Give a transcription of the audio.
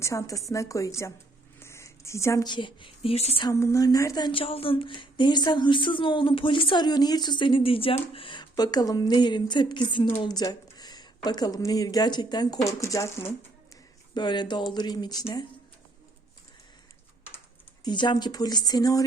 Çantasına koyacağım. Diyeceğim ki Nehirsu sen bunları nereden çaldın? Nehir sen hırsız mı oldun? Polis arıyor Nehirsu seni diyeceğim. Bakalım Nehir'in tepkisi ne olacak? Bakalım Nehir gerçekten korkacak mı? Böyle doldurayım içine. Diyeceğim ki polis seni arıyor.